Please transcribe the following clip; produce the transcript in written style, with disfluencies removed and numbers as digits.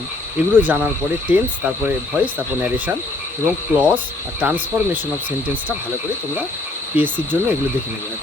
এগুলো জানার পরে টেন্স, তারপরে ভয়েস, তারপর ন্যারেশন এবং clause R transformation of সেন্টেন্সটা ভালো করে তোমরা পিএসসির জন্য এগুলো দেখে নেবে।